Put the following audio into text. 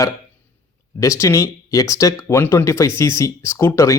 Destini Xtec 125 cc ஸ்கூட்டரின்.